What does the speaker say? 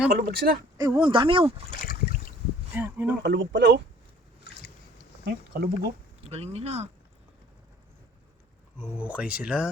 Kalubog sila. Ay, wow, ang dami oh. Ayan, yun oh. Kalubog pala oh. Kalubog oh. Galing nila. Muhukay sila.